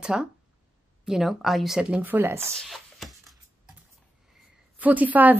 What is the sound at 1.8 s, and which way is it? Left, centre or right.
Speech, right.